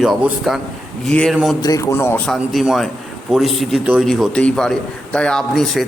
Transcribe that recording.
অবস্থান, গৃহের মধ্যে কোনো অশান্তিময় পরিস্থিতি তৈরি হতেই পারে, তাই আপনি সে।